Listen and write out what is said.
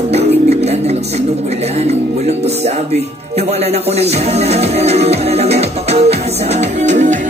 Bakit bigla na lang siya nawala nang walang pasabi? Nawalan ako ng gana, di na naniwala na meron pa pag-asa.